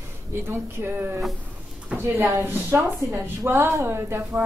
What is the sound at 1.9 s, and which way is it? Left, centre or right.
Speech, centre.